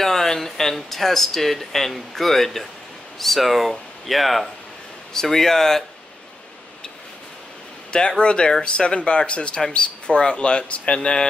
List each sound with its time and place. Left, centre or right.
0.0 s speech: centre
7.9 s speech: left